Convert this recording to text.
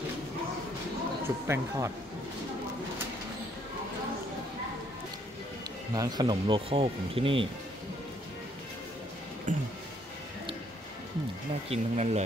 ชุบแป้งทอด ร้านขนม local ของที่นี่ น่ากินทั้งนั้นเลย